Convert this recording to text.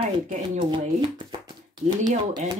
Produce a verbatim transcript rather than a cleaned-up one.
Get in your way. Leo energy.